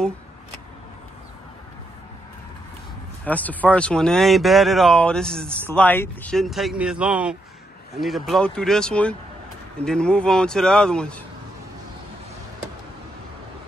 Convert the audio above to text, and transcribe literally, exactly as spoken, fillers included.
That's the first one. It ain't bad at all. This is light. It shouldn't take me as long. I need to blow through this one and then move on to the other ones.